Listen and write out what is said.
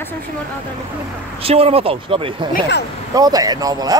Já jsem Šimon a to je Michal. Šimon a Matouš, dobrý. Michal. No to je jedno, vole.